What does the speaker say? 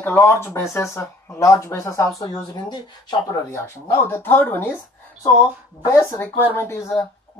Large bases also used in the Shapiro reaction. Now the third one is, so base requirement is